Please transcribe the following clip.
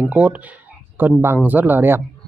Cốt cân bằng rất là đẹp.